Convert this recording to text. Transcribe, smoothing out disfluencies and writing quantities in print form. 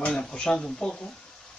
Vayan posando un pouco.